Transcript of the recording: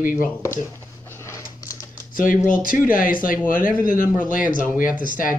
We roll 2. So you roll 2 dice, like whatever the number lands on, we have to stack